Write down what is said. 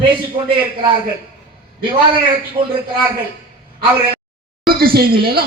பேசிக்கொண்டே இருக்கிறார்கள், விவாதம் நடத்தி கொண்டிருக்கிறார்கள். அவர்கள் செய்தியில.